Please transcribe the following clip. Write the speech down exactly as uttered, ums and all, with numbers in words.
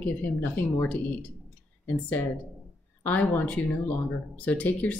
Give him nothing more to eat, and said, I want you no longer, so take your